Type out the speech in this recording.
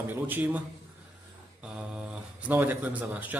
Lúčim. Znova ďakujem za váš čas.